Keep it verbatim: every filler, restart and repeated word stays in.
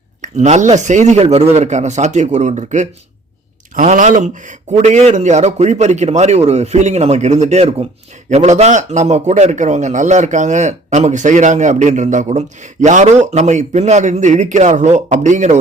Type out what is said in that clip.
நல்ல செய்திகள் வருவதற்கான சாத்தியக்கூறுகள் இருக்கு. ஆனாலும் கூடயே இருந்து யாரோ குழி பறிக்கிற மாதிரி ஒரு ஃபீலிங் நமக்கு இருந்துகிட்டே இருக்கும். எவ்வளோதான் நம்ம கூட இருக்கிறவங்க நல்லா இருக்காங்க, நமக்கு செய்கிறாங்க அப்படின்னு இருந்தால் கூட யாரோ நம்மை பின்னாடி இருந்து இழுக்கிறார்களோ அப்படிங்கிற.